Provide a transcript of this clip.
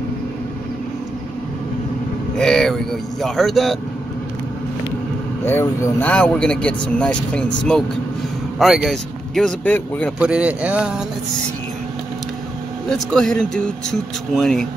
There we go. You all heard that? There we go. Now we're going to get some nice clean smoke. All right, guys, give us a bit. We're going to put it in. Let's see. Let's go ahead and do 220.